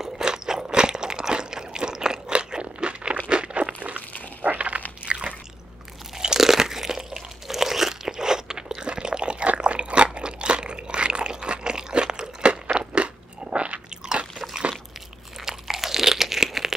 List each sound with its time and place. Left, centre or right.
0.2 s crunch: right
3.3 s a sound: right
4.6 s crunch: right
5.0 s biting: right
6.1 s crunch: centre; by 13.7 s right
15.4 s crunch: centre